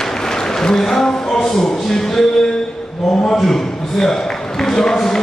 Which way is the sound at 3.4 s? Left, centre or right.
Centre.